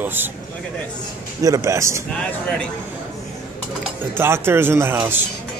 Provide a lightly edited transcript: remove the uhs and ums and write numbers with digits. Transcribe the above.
Look at this. You're the best. Now it's ready. The doctor is in the house.